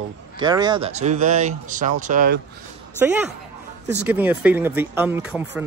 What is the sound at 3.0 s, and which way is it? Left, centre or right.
Speech, centre.